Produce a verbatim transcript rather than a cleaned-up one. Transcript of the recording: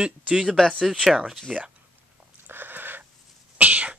Do the best of the challenge. Yeah.